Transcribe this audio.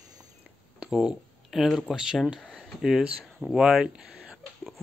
So another question is why.